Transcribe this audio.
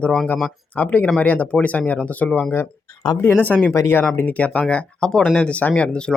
வந்துருவாங்கம்மா அப்படிங்கிற மாதிரி அந்த போலி சாமியார் வந்து சொல்லுவாங்க. அப்படி என்ன சாமி பரிகாரம் அப்படின்னு கேட்பாங்க. அப்போ உடனே அந்த சாமியார் வந்து சொல்லுவாங்க.